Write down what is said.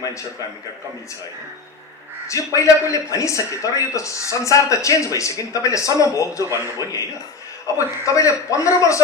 मान्छेहरूको हामीका कमी छ होइन। जे पहिलाकोले भनिसके, तर यो त संसार त चेन्ज भइसक्यो नि। तपाईँले समभोग जो भन्नुभयो नि होइन, अब तपाईँले 15 वर्ष।